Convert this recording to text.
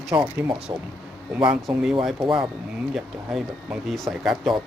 ชอบที่เหมาะสม ผมวางตรงนี้ไว้เพราะว่าผมอยากจะให้แบบบางทีใส่การ์ดจอ